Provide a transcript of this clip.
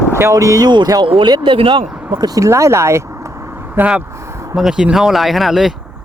แถวนี้อยู่แถวโอเลสเด้อพี่น้องมันกระทินหลายหลายๆ นะครับ มันกระทินเฮาหลายขนาดเลย